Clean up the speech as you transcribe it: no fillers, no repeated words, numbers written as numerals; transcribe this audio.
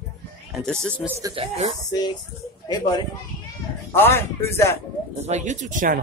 And this is Mr. Decker. 6. Hey, buddy. Hi, who's that? This is my YouTube channel.